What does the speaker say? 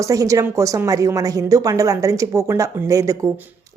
ప్రోత్సహించడం కోసం మరియు మన హిందూ పండుగలు అంతరించిపోకుండా ఉండేందుకు.